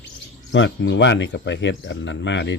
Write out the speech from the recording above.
ว่ามื้อวานนี่ก็ไปเฮ็ดอันนั้นมาเดะ